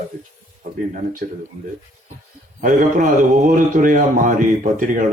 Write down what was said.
அப்படின்னு நினைச்சது உண்டு. அதுக்கப்புறம் அது ஒவ்வொரு துறையாக மாறி பத்திரிகையாளர்.